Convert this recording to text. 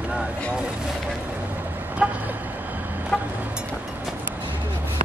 Nah, it's all.